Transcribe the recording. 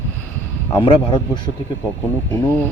আমরা ভারতবর্ষ থেকে কখনো কোনো